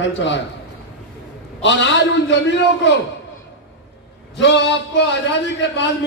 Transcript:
चलाया और आज उन जमीनों को जो आपको आजादी के बाद।